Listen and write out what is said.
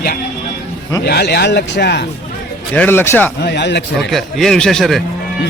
2 lakh. 2 lakh? 2 lakh. Okay, ಏನು ವಿಶೇಷ ರೀ?